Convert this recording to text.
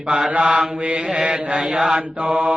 paraṃ viheṭhayanto,